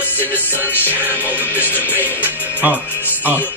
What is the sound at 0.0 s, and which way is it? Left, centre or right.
Music, left.